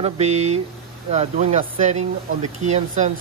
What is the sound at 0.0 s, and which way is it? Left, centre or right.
Speech, centre.